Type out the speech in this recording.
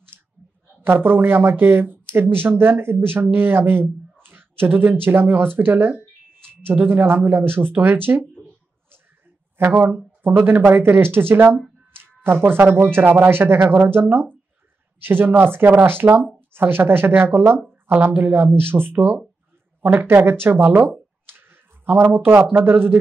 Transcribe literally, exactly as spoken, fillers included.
তারপর উনি আমাকে এডমিশন দেন। এডমিশন নিয়ে আমি চোদ্দো দিন ছিলাম এই হসপিটালে। চোদ্দো দিন আলহামদুলিল্লাহ আমি সুস্থ হয়েছি। এখন পনেরো দিন বাড়িতে রেস্টে ছিলাম। তারপর স্যার বলছেন আবার আয়সা দেখা করার জন্য, সেজন্য আজকে আবার আসলাম, স্যারের সাথে এসে দেখা করলাম। আলহামদুলিল্লাহ আমি সুস্থ, অনেকটা আগের চেয়ে ভালো। আমার মতো আপনাদেরও যদি।